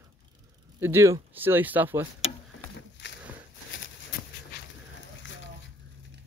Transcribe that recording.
To do silly stuff with.